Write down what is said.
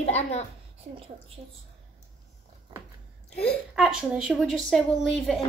But I'm not. Some touches. Actually, should we just say we'll leave it in?